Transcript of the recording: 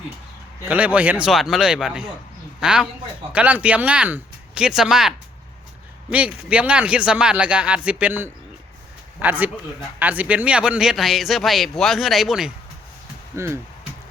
ก็เลยบ่เห็นสอดมาเลยบัดนี้ เอ้า กำลังเตรียมงานคริสต์มาส มีเตรียมงานคริสต์มาส แล้วก็อาจสิเป็นเมียเพิ่นเฮ็ดให้เซอร์ไพรส์ผัวฮือใดบุนี่